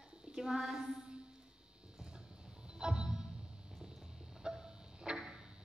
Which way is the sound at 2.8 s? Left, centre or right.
Centre.